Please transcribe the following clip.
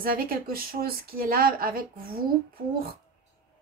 Vous avez quelque chose qui est là avec vous pour